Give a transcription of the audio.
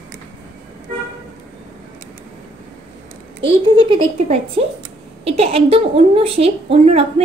এইটা যেটা দেখতে পাচ্ছি এটা একদম অন্য শেপ, অন্য রকমের।